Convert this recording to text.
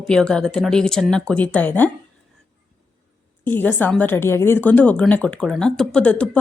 ಉಪಯೋಗ ಆಗುತ್ತೆ. ನೋಡಿ, ಈಗ ಚೆನ್ನಾಗಿ ಕುದೀತಾ ಇದೆ. ಈಗ ಸಾಂಬಾರು ರೆಡಿಯಾಗಿದೆ. ಇದಕ್ಕೊಂದು ಒಗ್ಗರಣೆ ಕೊಟ್ಕೊಳ್ಳೋಣ. ತುಪ್ಪ.